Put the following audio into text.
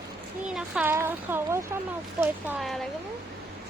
นี่นะคะเขาก็ชอบมาโปรยทรายอะไรก็ไม่รู้